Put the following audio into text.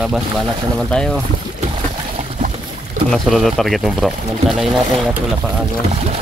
Karabas, banat na naman tayo. Ano sunod na target mo, bro? Mantalay natin at wala pang agos.